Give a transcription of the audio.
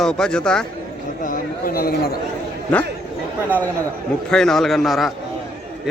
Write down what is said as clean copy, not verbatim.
జత? 34.5. నా? 34.5. 34.5.